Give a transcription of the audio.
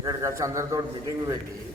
ఇక్కడికి వచ్చి అందరితో మీటింగ్ పెట్టి.